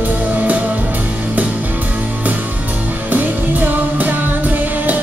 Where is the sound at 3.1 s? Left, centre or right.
Right.